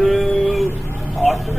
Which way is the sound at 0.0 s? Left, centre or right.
Centre.